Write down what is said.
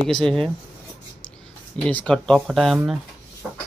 तरीके से है। ये इसका टॉप हटाया हमने।